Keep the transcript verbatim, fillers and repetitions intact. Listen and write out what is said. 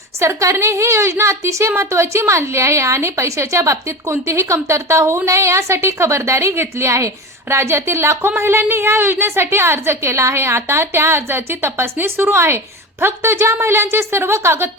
सरकारने ही योजना अतिशय महत्त्वाची मानली आहे आणि पैशाच्या बाबतीत कोणतीही कमतरता होऊ नये यासाठी खबरदारी घेतली आहे. राज्यातील लाखो महिलांनी या योजनेसाठी अर्ज केला आहे. आता त्या अर्जाची तपासणी सुरू आहे. फक्त ज्या महिलांचे सर्व कागद.